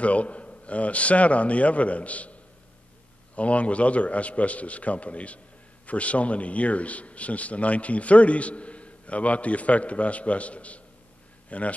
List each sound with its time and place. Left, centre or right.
0.0 s a man's voice: left
3.3 s a man's voice: left